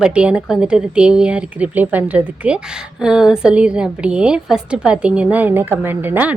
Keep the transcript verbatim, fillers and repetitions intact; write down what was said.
But எனக்கு வந்துட்டு அது தேவையாக இருக்குது ரிப்ளை பண்ணுறதுக்கு, சொல்லிடுறேன் அப்படியே. ஃபஸ்ட்டு பார்த்தீங்கன்னா என்ன கமெண்ட்டுனா,